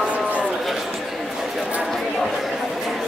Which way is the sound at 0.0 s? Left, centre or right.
Right.